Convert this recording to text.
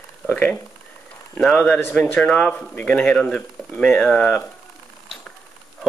Okay, now that it's been turned off, you're gonna hit on the